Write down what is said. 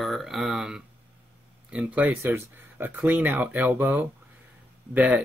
Are in place. There's a clean out elbow that